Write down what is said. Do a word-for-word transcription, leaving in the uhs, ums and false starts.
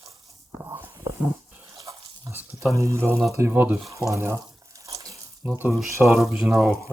Jest pytanie, ile ona tej wody wchłania. No to już trzeba robić na oko.